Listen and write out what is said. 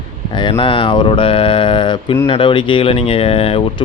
ஏன்னா அவரோட பின் நடவடிக்கைகளை நீங்கள் உற்று.